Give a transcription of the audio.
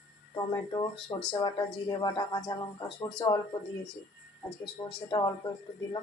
Tomato, সর্ষে বাটা, জিরে বাটা, কাঁচা লঙ্কা, সর্ষে অল্প দিয়েছি আজকে, সর্ষেটা অল্প একটু দিলাম।